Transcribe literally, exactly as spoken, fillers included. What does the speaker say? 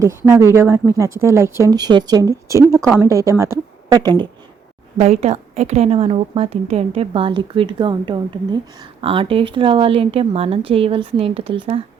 నా వీడియో కనుక మీకు నచ్చితే లైక్ చేయండి, షేర్ చేయండి, చిన్న కామెంట్ అయితే మాత్రం పెట్టండి. బయట ఎక్కడైనా మనం ఉప్మా తింటే అంటే బాగా లిక్విడ్గా ఉంటూ ఉంటుంది. ఆ టేస్ట్ రావాలి అంటే మనం చేయవలసింది ఏంటో తెలుసా?